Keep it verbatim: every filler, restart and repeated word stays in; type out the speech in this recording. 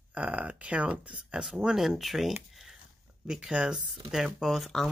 uh, count as one entry because they're both on.